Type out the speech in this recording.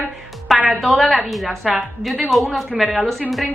Para toda la vida. O sea, yo tengo unos que me regaló siempre.